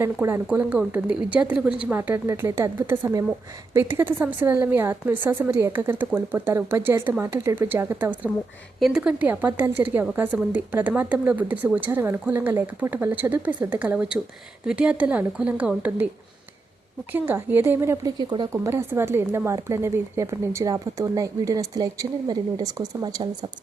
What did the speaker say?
కూడా అనుకూలంగా ఉంటుంది. విద్యార్థుల గురించి మాట్లాడినట్లయితే అద్భుత సమయము. వ్యక్తిగత సమస్యల వల్ల మీ ఆత్మవిశ్వాసం మరియు ఏకాగ్రత కోల్పోతారు. ఉపాధ్యాయులతో మాట్లాడేటప్పుడు జాగ్రత్త అవసరము, ఎందుకంటే అపార్థాలు జరిగే అవకాశం ఉంది. ప్రథమార్థంలో బుద్ధి గోచారం అనుకూలంగా లేకపోవటం వల్ల చదువుపై శ్రద్ధ కలవచ్చు. ద్వితీయార్థంలో అనుకూలంగా ఉంటుంది. ముఖ్యంగా ఏదేమైనప్పటికీ కూడా కుంభరాశి వారిలో ఎన్నో మార్పులు అనేవి రేపటి నుంచి రాబోతూ ఉన్నాయి. వీడియో నచ్చితే లైక్ చేయండి. మరిన్ని వీడియోస్ కోసం మా ఛానల్ సబ్స్క్రైబ్.